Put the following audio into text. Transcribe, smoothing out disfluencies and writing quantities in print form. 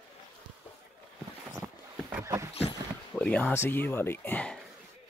और यहाँ से ये वाली।